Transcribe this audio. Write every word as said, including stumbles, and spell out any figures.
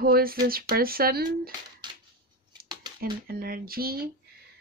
Who is this person? In energy.